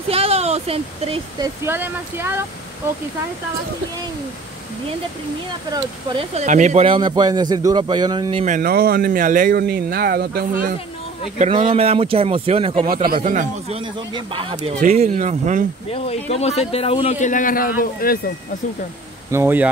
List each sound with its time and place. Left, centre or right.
0.1 s speech: right
1.6 s speech: centre
5.7 s speech: right
11.3 s speech: right
12.8 s speech: right
15.9 s a man's voice: left
19.3 s speech: centre